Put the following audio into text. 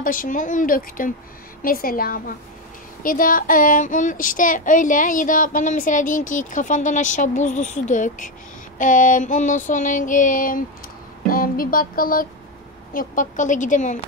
Başıma un döktüm mesela ama. Ya da işte öyle ya da bana mesela deyin ki kafandan aşağı buzlu su dök. Ondan sonra bir bakkala, yok bakkala gidemem.